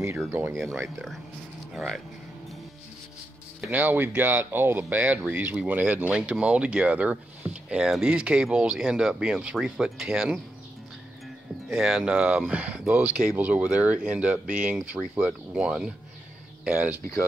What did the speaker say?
Meter going in right there. All right. Now we've got all the batteries. We went ahead and linked them all together, and these cables end up being 3'10", and those cables over there end up being 3'1", and it's because